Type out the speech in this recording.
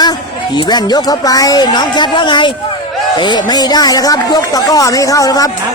พี่แว่นยกเข้าไปน้องแคทว่าไง เตะไม่ได้นะครับ ยกตะกร้อไม่เข้านะครับ